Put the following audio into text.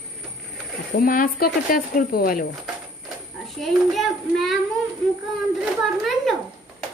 അപ്പൊ മാസ്ക് ഒക്കെ ഇട്ടാ സ്കൂളിൽ പോവാലോ. പക്ഷെ എന്റെ മാമും മുഖ്യമന്ത്രി പറഞ്ഞല്ലോ.